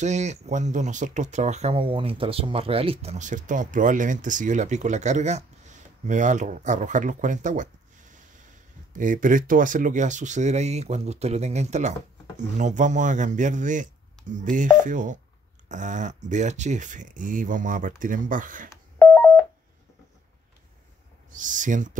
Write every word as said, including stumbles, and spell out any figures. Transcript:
Cuando nosotros trabajamos con una instalación más realista, ¿no es cierto? Probablemente si yo le aplico la carga me va a arrojar los cuarenta watts. Eh, pero esto va a ser lo que va a suceder ahí cuando usted lo tenga instalado. Nos vamos a cambiar de V F O a V H F y vamos a partir en baja. ciento